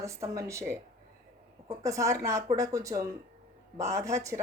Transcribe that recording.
మనిషే. ఒక్కొక్కసారి నాకు కూడా కొంచెం బాధ, చిరాకు.